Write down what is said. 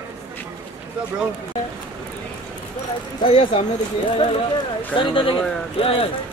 Sir, ये सामने देखिए। सर इधर देखिए।